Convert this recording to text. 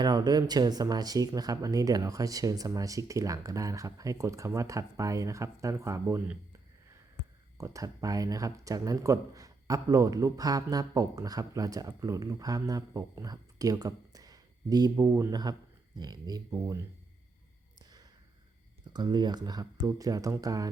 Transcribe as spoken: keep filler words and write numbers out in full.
เราเริ่มเชิญสมาชิกนะครับ อันนี้เดี๋ยวเราค่อยเชิญสมาชิกทีหลังก็ได้นะครับ ให้กดคำว่าถัดไปนะครับ ด้านขวาบน กดถัดไปนะครับ จากนั้นกดอัปโหลดรูปภาพหน้าปกนะครับ เราจะอัปโหลดรูปภาพหน้าปกนะครับ เกี่ยวกับ ดีบูนนะครับนี่ดีบูน แล้วก็เลือกนะครับ รูปที่เราต้องการ